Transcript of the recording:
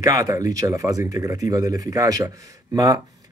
Lì c'è la fase integrativa dell'efficacia, ma